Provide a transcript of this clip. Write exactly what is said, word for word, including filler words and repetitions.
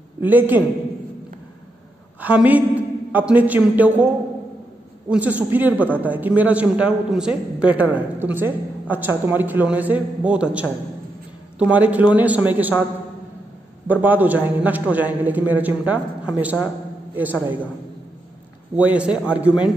लेकिन हमीद अपने चिमटे को उनसे सुपीरियर बताता है कि मेरा चिमटा है वो तुमसे बेटर है, तुमसे अच्छा है, तुम्हारे खिलौने से बहुत अच्छा है। तुम्हारे खिलौने समय के साथ बर्बाद हो जाएंगे, नष्ट हो जाएंगे, लेकिन मेरा चिमटा हमेशा ऐसा रहेगा। वो ऐसे आर्ग्यूमेंट।